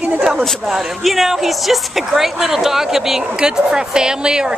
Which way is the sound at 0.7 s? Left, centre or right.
Centre.